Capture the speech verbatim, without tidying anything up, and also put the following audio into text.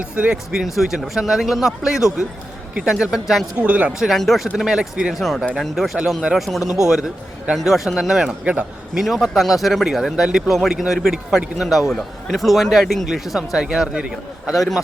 Experience ചോദിച്ചിട്ടുണ്ട്. പക്ഷേ എന്നാൽ നിങ്ങളൊന്ന് അപ്ലൈ ചെയ്ത് നോക്ക്, കിട്ടാൻ ചിലപ്പം ചാൻസ് കൂടുതലാണ്. പക്ഷേ രണ്ട് വർഷത്തിന് മേലെ എക്സ്പീരിയൻസ് വേണം കേട്ടോ. രണ്ട് വർഷം അല്ല, ഒന്നര വർഷം കൊണ്ടൊന്നും പോകരുത്, രണ്ട് വർഷം തന്നെ വേണം കേട്ടോ. മിനിമം പത്താം ക്ലാസ് വരെ പഠിക്കുക. അതെന്തായാലും ഡിപ്ലോമ പഠിക്കുന്നവർ പഠി പഠിക്കുന്നുണ്ടാവുമല്ലോ. പിന്നെ ഫ്ലുവന്റ് ആയിട്ട് ഇംഗ്ലീഷ് സംസാരിക്കാൻ അറിഞ്ഞിരിക്കണം. അതവർ.